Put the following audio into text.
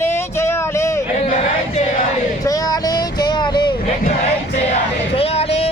చేయాలి, చేయాలి, చేయాలి, చేయాలి.